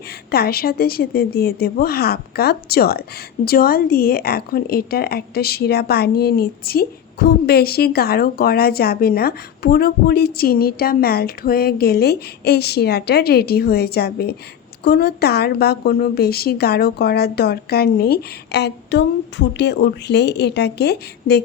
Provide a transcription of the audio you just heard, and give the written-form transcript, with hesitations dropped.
তার সাথে সাথে দিয়ে দেব হাফ কাপ জল। জল দিয়ে এখন এটার একটা শিরা বানিয়ে নিচ্ছি। খুব বেশি গাঢ় করা যাবে না, পুরোপুরি চিনিটা মেল্ট হয়ে গেলেই এই শিরাটা রেডি হয়ে যাবে। কোনো তার বা কোনো বেশি গাঢ় করার দরকার নেই, একদম ফুটে উঠলেই এটাকে।